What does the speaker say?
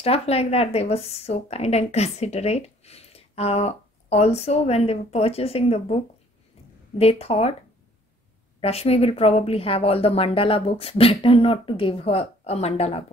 Stuff like that. They were so kind and considerate. Also, when they were purchasing the book, they thought Rashmee will probably have all the mandala books, better not to give her a mandala book.